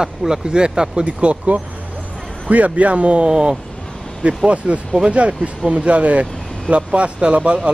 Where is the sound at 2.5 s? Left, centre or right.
Right.